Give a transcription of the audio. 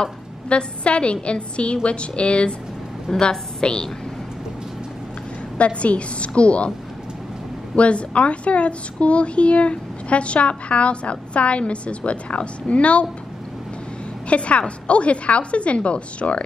The setting and see which is the same. Let's see, school. Was Arthur at school here? Pet shop, house, outside, Mrs. Wood's house. Nope. His house. Oh, his house is in both stories.